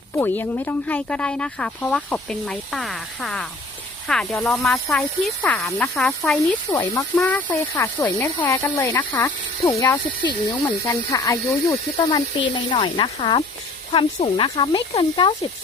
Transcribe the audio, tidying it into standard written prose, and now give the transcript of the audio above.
ปุ๋ยยังไม่ต้องให้ก็ได้นะคะ เพราะว่าเขาเป็นไม้ป่าค่ะ ค่ะ เดี๋ยวเรามาไซส์ที่ 3 นะคะ ไซส์นี้สวยมากๆเลยค่ะ สวยไม่แพ้กันเลยนะคะ ถุงยาว 14 นิ้วเหมือนกันค่ะ อายุอยู่ที่ประมาณปีหน่อยๆนะคะ ความสูงนะคะไม่เกิน 90